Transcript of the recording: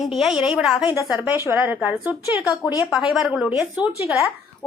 வேண்டிய இறைவனாக இந்த சர்வேஸ்வரர் இருக்கார். சுற்றி இருக்கக்கூடிய பகைவர்களுடைய சூழ்ச்சிகளை